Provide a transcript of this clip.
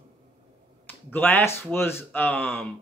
Glass was